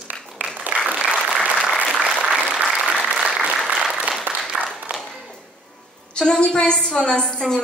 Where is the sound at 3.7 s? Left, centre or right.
Centre.